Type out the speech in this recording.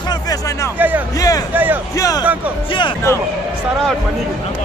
Confess right now. Yeah. Yeah. Yeah. Danko. Yeah. Now. Shout out, my nigga.